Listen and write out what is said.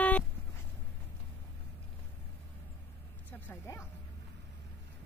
It's upside down.